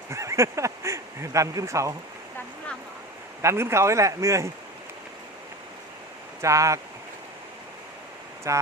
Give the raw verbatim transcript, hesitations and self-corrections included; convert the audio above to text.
ดันขึ้นเขา ดันทุลังเหรอ ดันขึ้นเขานี่แหละเหนื่อย จาก จาก